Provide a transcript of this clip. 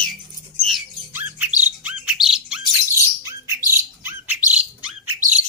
(no speech)